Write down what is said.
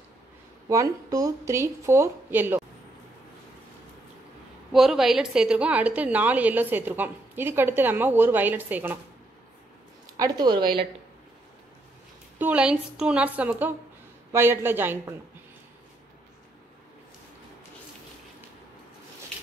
1 2 3 4 yellow. ஒரு violet சேர்த்துருக்கோம். அடுத்து 4 எல்லோ சேர்த்துருக்கோம். இதுக்கடுத்து நம்ம ஒரு வயலட் சேர்க்கணும். அடுத்து ஒரு violet. 2 lines 2 knots நமக்கு வயலட்டில் ஜாயின் பண்ணணும்.